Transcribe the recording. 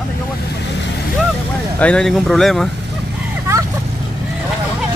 Ahí no hay ningún problema.